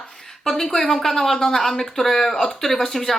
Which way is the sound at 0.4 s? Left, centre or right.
Centre.